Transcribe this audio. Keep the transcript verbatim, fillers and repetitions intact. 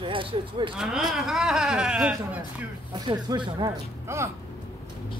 Yeah, I should have switched. I should have switched on that. I should have switched on that one. Come on.